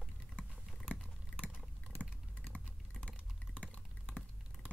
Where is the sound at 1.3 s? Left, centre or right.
Left.